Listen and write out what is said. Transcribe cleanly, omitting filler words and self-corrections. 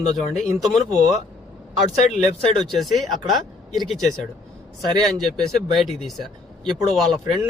ఉందో చూడండి. ఇంత మునుపు అటు side left side వచ్చేసి అక్కడ ఇరికిచ్చేసాడు. సరే అని చెప్పేసి బయటికి తీసా. ఇప్పుడు వాళ్ళ ఫ్రెండ్.